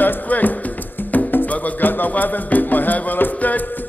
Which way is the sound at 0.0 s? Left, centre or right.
Left.